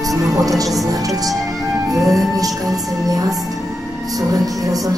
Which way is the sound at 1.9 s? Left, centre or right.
Centre.